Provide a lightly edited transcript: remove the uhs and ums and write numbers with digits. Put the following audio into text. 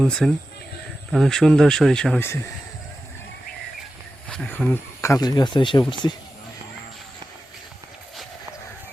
শুনছেন, অনেক সুন্দর সরিষা হয়েছে। এখন খালের কাছে এসে পড়ছি।